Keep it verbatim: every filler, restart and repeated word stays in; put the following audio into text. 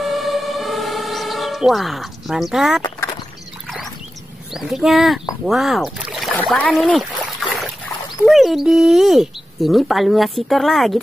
Wah, mantap. Selanjutnya, wow, apaan ini? Widih, ini palunya si Thor lagi.